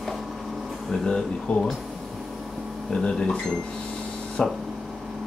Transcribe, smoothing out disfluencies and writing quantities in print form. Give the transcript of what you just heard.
Whether it hold, whether there is a sub.